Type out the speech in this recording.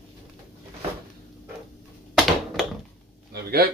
There we go.